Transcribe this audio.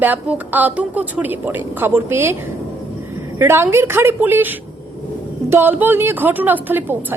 ব্যাপক আতঙ্ক ছড়িয়ে পড়ে। খবর পেয়ে রাঙ্গিরখাড়ি পুলিশ দলবল নিয়ে ঘটনাস্থলে পৌঁছায়।